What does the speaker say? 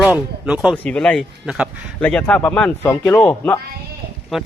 ร่องหนองคองศรีวิไลนะครับ ระยะทางประมาณ 2 กิโลเนาะ